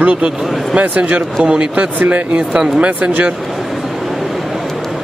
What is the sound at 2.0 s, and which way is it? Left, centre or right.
Speech, right.